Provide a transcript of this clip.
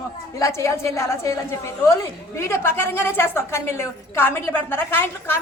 ఇలా చేయాలి చేయాలి అలా చేయాలని చెప్పి ఓన్లీ వీడియో ప్రకారంగానే చేస్తాం. కానీ మీరు కామెంట్లు పెడుతున్నారా? కామెంట్లు.